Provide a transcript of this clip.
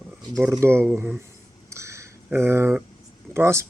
Бордового.